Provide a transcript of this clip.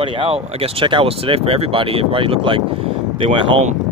Out. I guess checkout was today for everybody. Everybody looked like they went home.